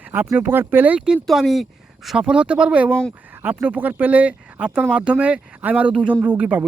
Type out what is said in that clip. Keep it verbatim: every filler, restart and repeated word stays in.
আপনি উপকার পেলেই কিন্তু আমি সফল হতে পারবো এবং আপনি উপকার পেলে আপনার মাধ্যমে আমি আরও দুজন রুগী পাবো।